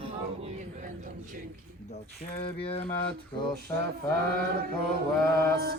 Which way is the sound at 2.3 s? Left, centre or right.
Centre.